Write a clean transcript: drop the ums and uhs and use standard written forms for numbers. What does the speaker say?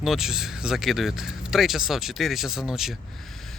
Ночью закидують в 3 часа, в 4 часа ночі.